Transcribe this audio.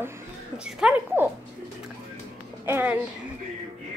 Which is kind of cool. And